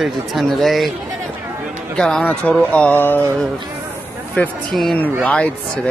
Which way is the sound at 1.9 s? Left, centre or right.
Centre.